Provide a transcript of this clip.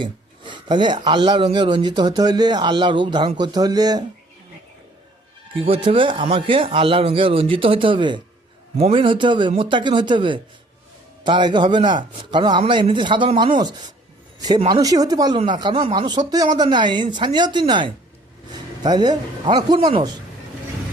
তাহলে আল্লাহর রঙে রঞ্জিত হতে হলে, আল্লাহর রূপ ধারণ করতে হলে কী করতে হবে? আমাকে আল্লাহর রঙে রঞ্জিত হতে হবে, মমিন হতে হবে, মুত্তাকিন হতে হবে। তার আগে হবে না। কারণ আমরা এমনিতে সাধারণ মানুষ, সে মানুষই হতে পারলো না, কারণ মানুষ সত্যিই আমাদের নাই, ইনসানিয়তই নাই। তাহলে আমরা কোন মানুষ?